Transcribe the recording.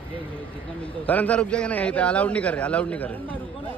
करण sir रुक जाइए ना, यहीं पे अलाउड नहीं कर रहे, अलाउड नहीं कर रहे।